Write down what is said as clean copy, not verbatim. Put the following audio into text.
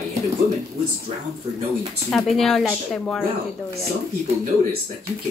And a woman was drowned for knowing too Sabi niya, much. Lifetime warranty Well, daw yan. some people noticed that you can